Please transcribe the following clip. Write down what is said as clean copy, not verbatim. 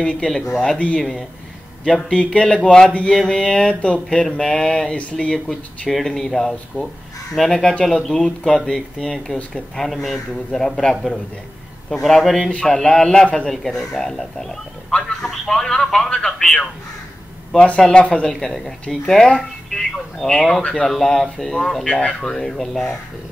VK लगवा दिए हुए हैं। जब टीके लगवा दिए हुए हैं तो फिर मैं इसलिए कुछ छेड़ नहीं रहा उसको। मैंने कहा चलो दूध का देखते हैं कि उसके थन में दूध ज़रा बराबर हो जाए, तो बराबर इंशाअल्लाह अल्लाह फजल करेगा, अल्लाह ताला करेगा, बस अल्लाह फजल करेगा। ठीक है, ओके, अल्लाह हाफिज़, अल्लाह हाफिज़, अल्लाह हाफिज़।